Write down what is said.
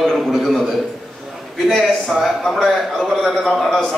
കൊടുക്കുന്നത്. പിന്നെ നമ്മുടെ അതുപോലെ തന്നെ നമ്മുടെ.